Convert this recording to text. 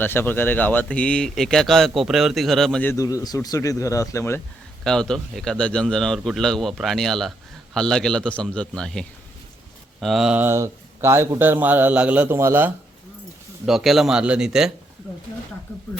अशा प्रकारे गावात ही एका एका कोपऱ्यावरती घरं, म्हणजे दूर सुटसुटीत घरं असल्यामुळे काय होतं, एखादा जनजनावर कुठला प्राणी आला, हल्ला केला तर समजत नाही. काय कुठं लागलं तुम्हाला? डोक्याला मारलं नाही ते? डोक्यावर टाकं पडलं.